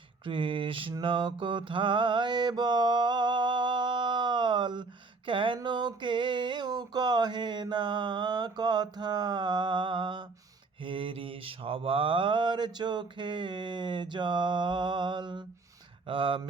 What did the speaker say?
কৃষ্ণ কোথায় বল, কেন কেউ কহে না কথা, হেরি সবার চোখে জল। আমি।